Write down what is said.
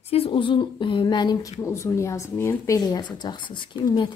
Siz uzun, mənim kimi uzun yazmayın. Belə yazacaqsınız ki, ümumiyyətlə.